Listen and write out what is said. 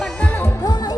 มันมาลงเท่าไร